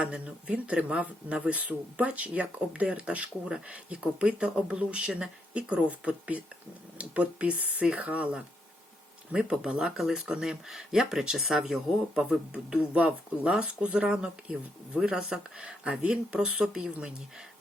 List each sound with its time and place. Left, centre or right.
0.0 s speech: right
9.3 s speech: centre